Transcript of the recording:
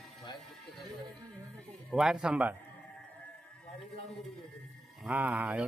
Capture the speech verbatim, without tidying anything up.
Wire सांभाळ. हां हां.